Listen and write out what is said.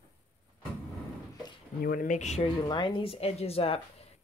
And you want to make sure you line these edges up.